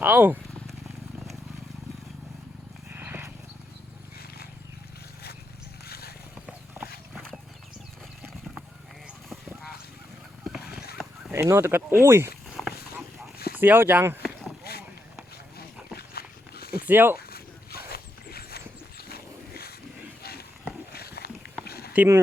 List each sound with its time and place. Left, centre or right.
0.0 s speech: right
2.9 s a sound: right
6.8 s horse: right
11.3 s speech: right
12.5 s a sound: centre
13.6 s speech: right
16.8 s speech: right
22.0 s speech: right